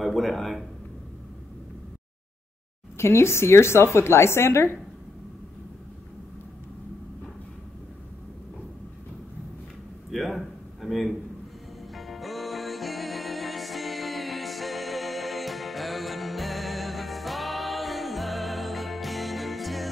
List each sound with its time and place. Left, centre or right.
0.0 s speech: centre
3.0 s a woman's voice: left
10.1 s a sound: centre
11.9 s music: centre